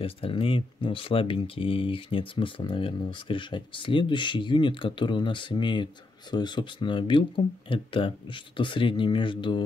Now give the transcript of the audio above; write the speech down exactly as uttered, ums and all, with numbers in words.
Остальные, ну, слабенькие, и их нет смысла, наверное, воскрешать. Следующий юнит, который у нас имеет свою собственную абилку, это что-то среднее между